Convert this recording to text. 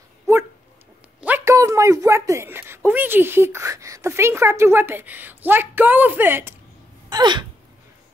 What? Let go of my weapon! Luigi, the thing grabbed your weapon. Let go of it! Ugh.